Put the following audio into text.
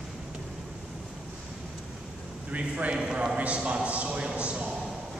The refrain for our responsorial psalm.